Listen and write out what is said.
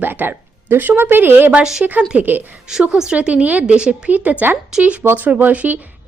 Batter. দুঃসময় পেরিয়ে এবার সেখান থেকে সুখস্মৃতি নিয়ে দেশে ফিরতে চান 30 বছর বয়সী।